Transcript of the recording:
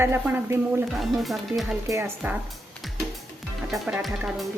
त्याला पण अगदी मूग अगदी हलके असतात. आता पराठा काढून.